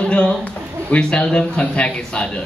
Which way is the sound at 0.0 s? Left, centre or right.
Centre.